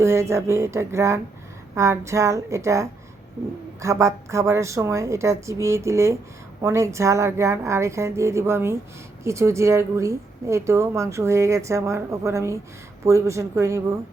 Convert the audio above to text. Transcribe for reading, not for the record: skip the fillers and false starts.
হয়ে যাবে। এটা ঘ্রাণ আর ঝাল, এটা খাবারের সময় এটা চিবিয়ে দিলে অনেক ঝাল আর ঘ্রাণ। আর এখানে দিয়ে দিব আমি কিছু জিরার গুঁড়ি। এই তো মাংস হয়ে গেছে আমার, ওখানে আমি পরিবেশন করে নিব।